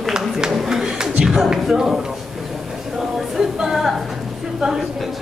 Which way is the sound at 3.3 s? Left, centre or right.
Centre.